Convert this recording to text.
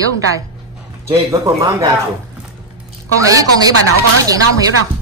Không trời? Jade, look what Mom got you. Con nghĩ bà nội con nói chuyện nó không hiểu đâu.